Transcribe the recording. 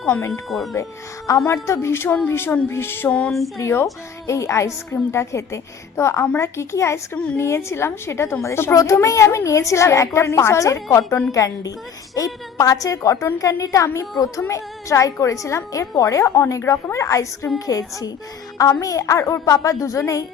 Comment করবে। আমার তো ভীষণ ভীষণ ভীষণ প্রিয় এই আইসক্রিমটা খেতে। তো আমরা কি কি আইসক্রিম নিয়েছিলাম সেটা তোমাদের প্রথমেই আমি নিয়েছিলাম একটা 5-এর কটন ক্যান্ডি। এই 5-এর কটন ক্যান্ডিটা আমি প্রথমে ট্রাই করেছিলাম, এরপরে অনেক রকমের আইসক্রিম খেয়েছি। আমি আর ওর পাপা দুজনেই।